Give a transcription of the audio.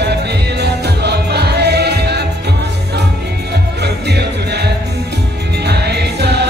แบบนี้และตลอดไป คนเดียวเท่านั้น ให้เธอ